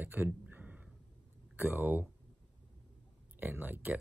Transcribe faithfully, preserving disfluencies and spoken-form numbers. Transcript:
I could go and like get